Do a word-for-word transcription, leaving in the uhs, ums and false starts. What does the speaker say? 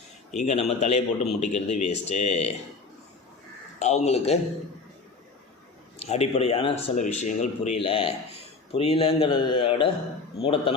இங்கே நம்ம தலையை போட்டு முட்டிக்கிறது வேஸ்ட்டு. அவங்களுக்கு அடிப்படையான சில விஷயங்கள் புரியல. புரியலங்கிறத விட மூடத்தனம்.